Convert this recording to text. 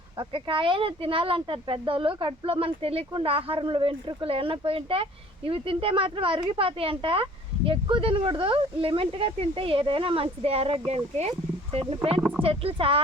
ఒక్క కాయైనా తినాలంటారు పెద్దోళ్ళు. కడుపులో మనకు తెలియకుండా ఆహారంలో వెంట్రుకలు ఏమన్నా పోయి ఉంటే ఇవి తింటే మాత్రం అరిగిపోతాయి అంట. ఎక్కువ తినకూడదు, లిమిట్గా తింటే ఏదైనా మంచిది ఆరోగ్యానికి. చూడండి ఫ్రెండ్స్, చెట్లు చాలా.